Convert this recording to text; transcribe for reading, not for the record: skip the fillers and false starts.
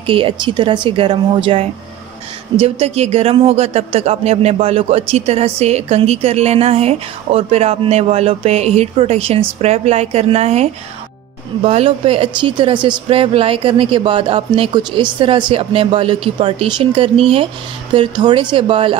कि ये अच्छी तरह से गर्म हो जाए। जब तक ये गर्म होगा तब तक आपने अपने बालों को अच्छी तरह से कंघी कर लेना है और फिर आपने बालों पे heat protection spray apply करना है। बालों पे अच्छी तरह से स्प्रे अप्लाई करने के बाद आपने कुछ इस तरह से अपने बालों की पार्टीशन करनी है। फिर थोड़े से बाल।